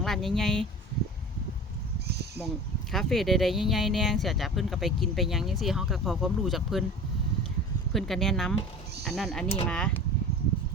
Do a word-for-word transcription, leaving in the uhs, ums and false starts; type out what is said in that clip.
ร้านใหญ่ๆหม้องคาเฟ่ใดๆใหญ่ๆแหน่จั่งซี้จ้ะเพิ่นก็ไปกินไปหยังจั่งซี้เราก็ขอความรู้จากเพิ่น เพิ่นก็แนะนำอันนั้นอันนี้มา